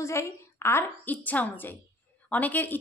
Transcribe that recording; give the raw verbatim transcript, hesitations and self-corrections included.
অনুযায়ী আর ইচ্ছা অনুযায়ী। অনেকের।